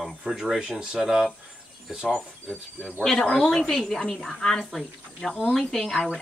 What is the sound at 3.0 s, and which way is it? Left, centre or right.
Speech, centre.